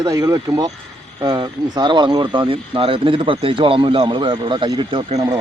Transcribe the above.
തൈകൾ വെക്കുമ്പോൾ നിസ്സാര വളങ്ങൾ കൊടുത്താൽ മതി. നാരകത്തിന് വെച്ചിട്ട് പ്രത്യേകിച്ച് വളമൊന്നുമില്ല. നമ്മൾ ഇവിടെ കൈ കിട്ടിയൊക്കെ നമ്മൾ.